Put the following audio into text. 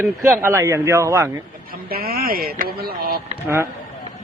เป็นเครื่องอะไรอย่างเดียวเขาว่าอย่างนี้ มันทำได้ตัวมันหลอก นะฮะ